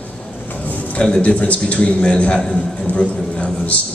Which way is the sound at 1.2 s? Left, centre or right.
Left.